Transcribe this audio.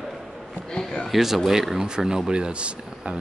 Here's a weight room for nobody that's.